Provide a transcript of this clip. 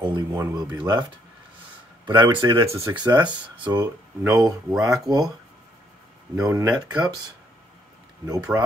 Only one will be left. But I would say that's a success. So no Rockwool, no Netcups, no problem.